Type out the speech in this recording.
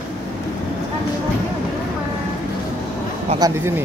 Makan di sini.